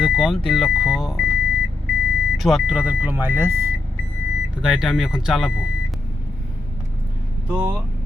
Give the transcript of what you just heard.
কম, 3,74,000 kilo mileage. তো গাড়িটা আমি এখন চালাবো। তো।